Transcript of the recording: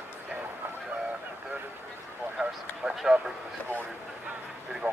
And converted by Harrison Fletcher, bringing the score to Mittagong.